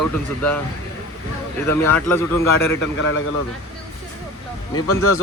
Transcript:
उठून सुद्धा इथं मी 8लाच उठून गाड्या रिटर्न करायला गेलो होतो. मी पण.